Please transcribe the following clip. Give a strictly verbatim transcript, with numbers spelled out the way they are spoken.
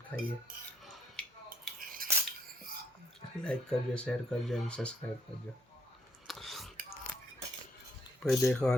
ખાઈએ. લાઈક કરજો, શેર કરજો અને સબસ્ક્રાઈબ કરજો. પછી દેખો.